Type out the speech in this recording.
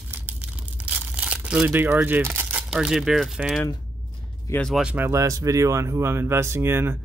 Really big RJ Barrett fan. If you guys watched my last video on who I'm investing in,